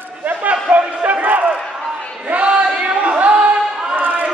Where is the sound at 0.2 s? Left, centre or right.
Right.